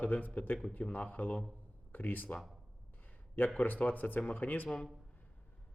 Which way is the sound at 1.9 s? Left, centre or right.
Left.